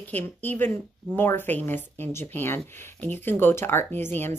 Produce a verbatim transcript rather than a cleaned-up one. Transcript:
Became even more famous in Japan, and you can go to art museums.